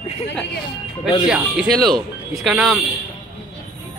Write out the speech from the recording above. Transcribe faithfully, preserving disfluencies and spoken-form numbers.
अच्छा इसे लो, इसका नाम।